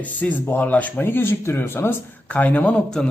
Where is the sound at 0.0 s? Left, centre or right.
Left.